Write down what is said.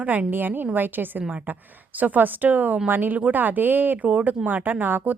రండి అని ఇన్వైట్ చేసింది మాట. సో ఫస్ట్ మనీలు కూడా అదే రోడ్డు మాట. నాకు.